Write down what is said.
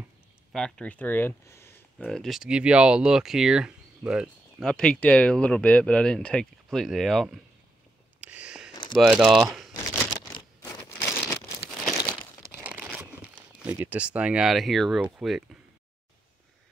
Factory thread. But just to give y'all a look here, but I peeked at it a little bit, but I didn't take it completely out. But let me get this thing out of here real quick.